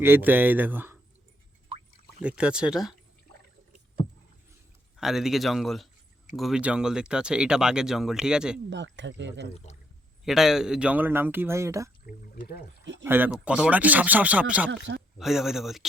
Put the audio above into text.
এই তো, এই দেখো, দেখতে পাচ্ছ এটা? আর এদিকে জঙ্গল, গভীর জঙ্গল দেখতে পাচ্ছ। এটা বাঘের জঙ্গল, ঠিক আছে? বাঘ থাকে এখানে। এটা জঙ্গলের নাম কি ভাই এটা? এই দেখো কত বড় একটা সাপ, সাপ, সাপ, সাপ। ওই দেখো, ওই দেখো।